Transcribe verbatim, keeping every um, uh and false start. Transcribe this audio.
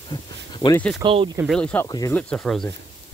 When it's this cold, you can barely talk because your lips are frozen.